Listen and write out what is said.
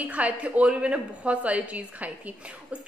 खाए थे और भी मैंने बहुत सारी चीज़ खाई थी। उसके।